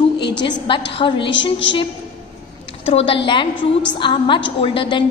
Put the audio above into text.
Ages, but her relationship through the land roots are much older than.